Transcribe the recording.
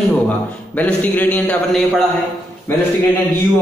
होगा। Velocity gradient अपन ने ये पढ़ा है, velocity gradient du।